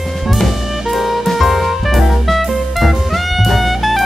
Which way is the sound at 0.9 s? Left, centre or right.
Centre.